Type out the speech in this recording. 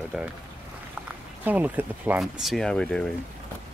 A day. Let's have a look at the plant, see how we're doing.